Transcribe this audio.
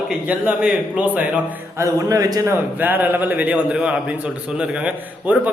எல்லாமே க்ளோஸ் ஆயிரும். அது ஒன்றை வச்சு நான் வேற லெவலில் வெளியே வந்துடுவேன் அப்படின்னு சொல்லிட்டு சொல்லியிருக்காங்க. ஒரு பக்கம்.